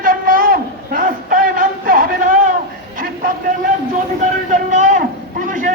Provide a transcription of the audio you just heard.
জন্য রাস্তায় নামতে হবে না। শিক্ষকদের ন্যায্য অধিকারের জন্য পুলিশের।